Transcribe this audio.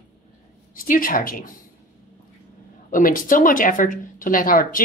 Still charging. We made so much effort to let our G.